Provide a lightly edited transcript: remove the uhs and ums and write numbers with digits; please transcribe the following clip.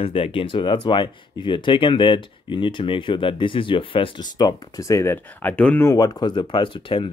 There again. So that's why if you're taking that, you need to make sure that this is your first stop to say that I don't know what caused the price to turn.